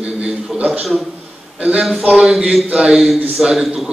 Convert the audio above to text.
In the introduction. And then following it, I decided to